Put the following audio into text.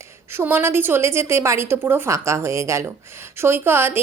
সুমনাদি চলে যেতে বাড়ি তো পুরো ফাঁকা হয়ে গেল। সৈকত।